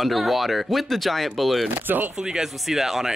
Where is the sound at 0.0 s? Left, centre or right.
Centre.